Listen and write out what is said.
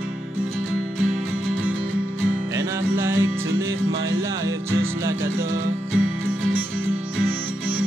And I'd like to live my life just like a dog.